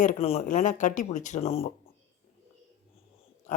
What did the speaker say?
இருக்கணுங்க, இல்லைன்னா கட்டி பிடிச்சிடும் ரொம்ப.